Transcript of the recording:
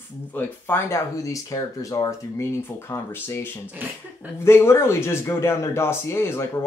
like find out who these characters are through meaningful conversations. They literally just go down their dossiers like we're